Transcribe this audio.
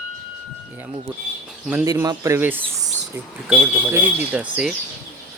એમ મંદિરમાં પ્રવેશ કરી દીધા છે.